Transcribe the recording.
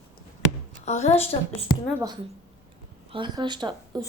Arkadaşlar, üstüme bakın. Arkadaşlar.